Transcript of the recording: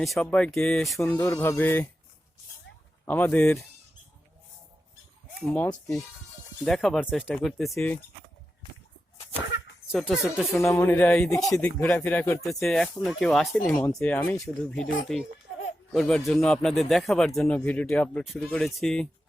সবাইকে সুন্দরভাবে আমাদের মঞ্চটি দেখাবার চেষ্টা করতেছি। ছোট্ট ছোট্ট সোনামণিরা এদিক সেদিক ঘোরাফেরা করতেছে, এখনো কেউ আসেনি মঞ্চে। আমি শুধু ভিডিওটি করবার জন্য, আপনাদের দেখাবার জন্য ভিডিওটি আপলোড শুরু করেছি।